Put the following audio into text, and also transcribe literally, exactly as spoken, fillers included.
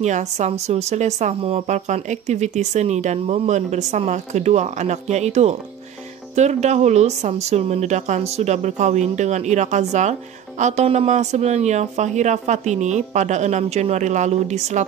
Samsul selesa memaparkan aktiviti seni dan momen bersama kedua anaknya itu. Terdahulu, Samsul mendedahkan sudah berkahwin dengan Ira Kazar atau nama sebenarnya Fahira Fatini pada enam Januari lalu di Selatan.